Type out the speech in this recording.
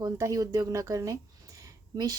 कोणताही उद्योग न करणे. मी.